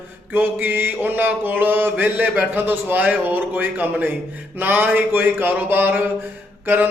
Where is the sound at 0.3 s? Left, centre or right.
Right.